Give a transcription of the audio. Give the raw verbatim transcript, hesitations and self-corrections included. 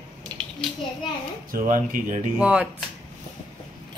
जुबान की घड़ी. वॉच.